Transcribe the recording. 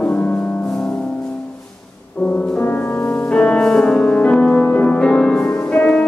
(no speech)